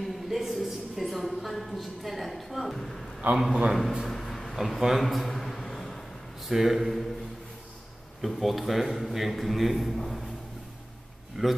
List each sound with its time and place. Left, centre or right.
0.0 s a sound: centre
3.2 s a man's voice: right
4.0 s a sound: centre
6.5 s a man's voice: centre
8.2 s a man's voice: centre
11.4 s a man's voice: centre